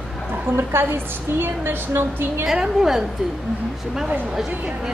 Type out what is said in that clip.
Porque o mercado existia, mas não tinha... Era ambulante. Chamavam, a gente é que